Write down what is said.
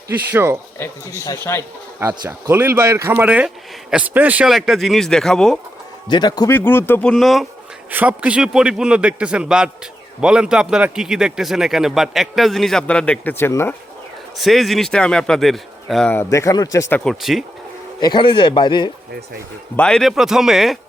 3100। 3160। আচ্ছা, খলিল ভাইয়ের খামারে স্পেশাল একটা জিনিস দেখাবো যেটা খুবই গুরুত্বপূর্ণ। সব কিছুই পরিপূর্ণ দেখতেছেন, বাট বলেন তো আপনারা কি কি দেখতেছেন এখানে? বাট একটা জিনিস আপনারা দেখতেছেন না, সেই জিনিসটা আমি আপনাদের দেখানোর চেষ্টা করছি। এখানে যাই বাইরে, বাইরে প্রথমে।